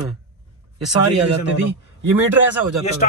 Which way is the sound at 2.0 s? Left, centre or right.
Right.